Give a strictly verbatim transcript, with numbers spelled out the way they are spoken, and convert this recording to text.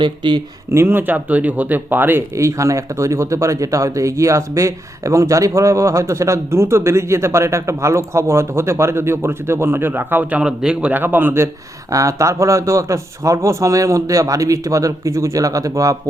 একটি নিম্নচাপ তৈরি হতে পারে, এইখানে একটা তৈরি হতে পারে যেটা হয়তো এগিয়ে আসবে এবং যারই ফলে হয়তো সেটা দ্রুত বেরিয়ে যেতে পারে। এটা একটা ভালো খবর হয়তো হতে পারে, যদিও পরিস্থিতির উপর নজর রাখা হচ্ছে, আমরা দেখবো, দেখাবো আপনাদের। তার ফলে হয়তো একটা স্বল্প সময়ের মধ্যে ভারী বৃষ্টিপাতের কিছু কিছু এলাকাতে প্রভাব।